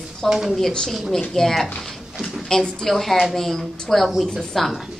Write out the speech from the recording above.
Closing the achievement gap and still having 12 weeks of summer.